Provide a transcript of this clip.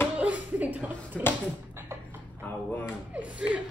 I won.